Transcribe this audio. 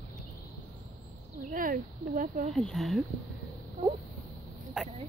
I know, the weather. Hello. Oh, okay.